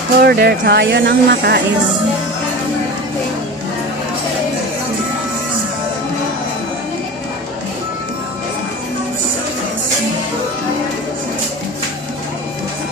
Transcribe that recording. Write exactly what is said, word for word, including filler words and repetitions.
Order tayo ng makain.